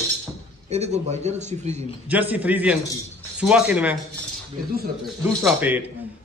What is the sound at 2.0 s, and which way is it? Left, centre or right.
A man's voice, centre.